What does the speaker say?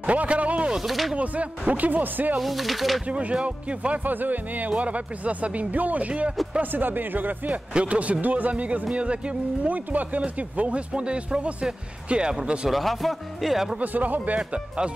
Olá, caro aluno, tudo bem com você? O que você, aluno do Imperativo Geo, que vai fazer o Enem agora, vai precisar saber em biologia para se dar bem em geografia? Eu trouxe duas amigas minhas aqui muito bacanas que vão responder isso para você, que é a professora Rafa e é a professora Roberta. As